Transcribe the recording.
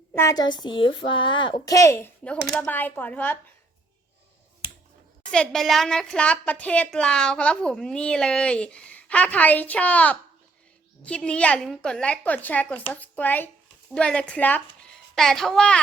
น่าจะสีฟ้า โอเค เดี๋ยวผมระบายก่อนครับ เสร็จไปแล้วนะครับ ประเทศลาวครับผมนี่เลย ถ้าใครชอบ คลิปนี้อย่าลืมกดไลค์ กดแชร์ กด subscribe ด้วยนะครับ แต่ถ้าว่า